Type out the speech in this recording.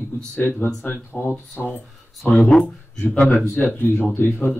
Qui coûte 7, 25, 30, 100, 100 euros. Je ne vais pas m'amuser à appeler les gens au téléphone.